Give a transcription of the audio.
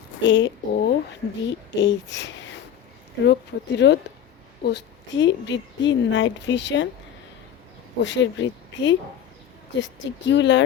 AODH। রোগ প্রতিরোধ, অস্থি বৃদ্ধি, নাইট ভিশন, কোষের বৃদ্ধি, টেস্টিকিউলার।